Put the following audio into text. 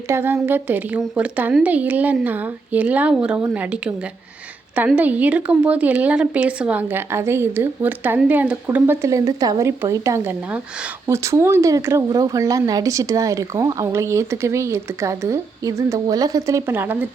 தாங்க தெரியும். ஒரு தந்தை இல்லைன்னா எல்லா உறவும் நடிக்குங்க. தந்தை இருக்கும்போது எல்லாரும் பேசுவாங்க. அதே இது ஒரு தந்தை அந்த குடும்பத்திலேருந்து தவறி போயிட்டாங்கன்னா சூழ்ந்து இருக்கிற உறவுகள்லாம் நடிச்சிட்டு தான் இருக்கும். அவங்கள ஏற்றுக்கவே ஏற்றுக்காது. இது இந்த உலகத்தில் இப்போ நடந்துட்டு.